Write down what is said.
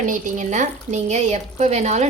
பண்ணிட்டீங்கன்னா நீங்கள் எப்போ வேணாலும்.